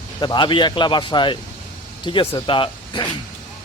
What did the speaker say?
তা ভাবি একলা বাসায়, ঠিক আছে। তা।